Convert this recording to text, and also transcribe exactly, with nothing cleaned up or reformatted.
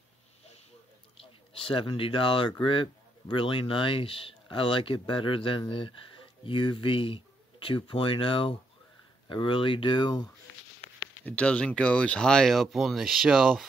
seventy dollar grip, really nice. I like it better than the U V two point oh. I really do. It doesn't go as high up on the shelf.